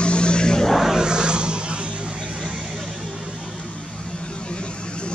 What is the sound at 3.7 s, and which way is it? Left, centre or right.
Vehicle, left.